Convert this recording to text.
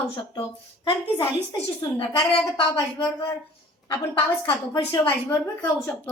शकतो, कारण ती झालीच तशी सुंदर. कारण आता पावभाजीबरोबर आपण पावच खातो, पण शेवभाजीबरोबर खाऊ शकतो.